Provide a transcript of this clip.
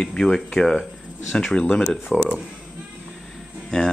Buick Century Limited photo. And